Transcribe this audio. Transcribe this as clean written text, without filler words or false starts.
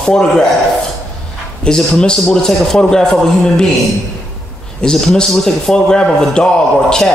Photograph. Is it permissible to take a photograph of a human being? Is it permissible to take a photograph of a dog or a cat?